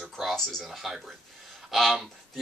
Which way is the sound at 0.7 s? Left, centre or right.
Centre.